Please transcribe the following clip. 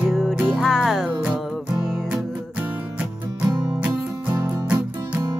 Beauty, I love you.